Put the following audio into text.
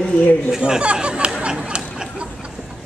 Years ago.